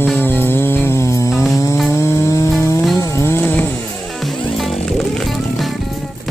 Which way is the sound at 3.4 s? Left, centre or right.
Left.